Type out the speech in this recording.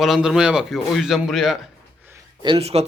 Havalandırmaya bakıyor. O yüzden buraya en üst kat.